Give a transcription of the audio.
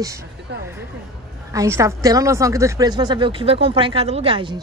Acho que tá, 11,80. A gente tá tendo a noção aqui dos preços pra saber o que vai comprar em cada lugar, gente.